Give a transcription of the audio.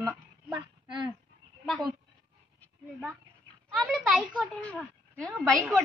Bike. Bike.